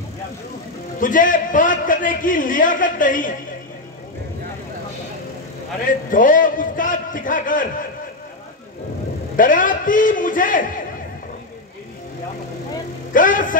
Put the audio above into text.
तुझे बात करने की लियाकत नहीं। अरे धोख उसका दिखाकर डराती मुझे कर।